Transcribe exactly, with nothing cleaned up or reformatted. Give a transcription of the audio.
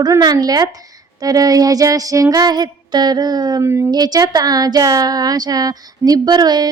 तोडून आणल्यात. तर ह्या ज्या शेंगा आहेत, तर याच्यात ज्या अशा निब्बर.